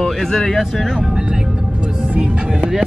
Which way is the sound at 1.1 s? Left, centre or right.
Right.